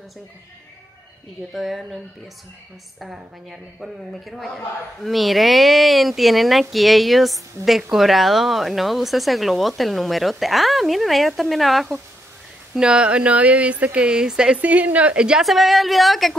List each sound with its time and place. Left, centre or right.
1.5 s speech: centre
3.4 s speech: centre
12.7 s speech: centre
14.6 s speech: right
15.4 s speech: centre